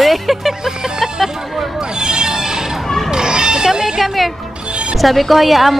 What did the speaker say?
Come here, come here. Sabi ko, hayaan mo.